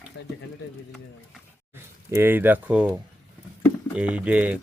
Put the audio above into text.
এই দেখো, এই যে।